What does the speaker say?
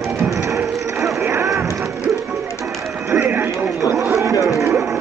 Yo, Moschino.